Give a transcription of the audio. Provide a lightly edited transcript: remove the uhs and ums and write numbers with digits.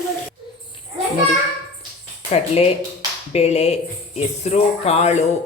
ನೋಡಿ, ಕಡಲೆ ಬೇಳೆ, ಹೆಸರು ಕಾಳು.